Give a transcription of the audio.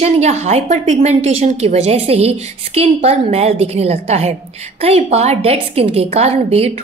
या hyper pigmentation की वजह से ही स्किन पर मैल दिखने लगता है। कई बार डेड स्किन के कारण भी।